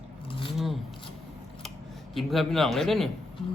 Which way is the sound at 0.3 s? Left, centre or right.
Centre.